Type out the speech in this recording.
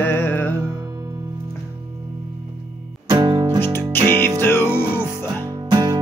Je te kiffe de ouf.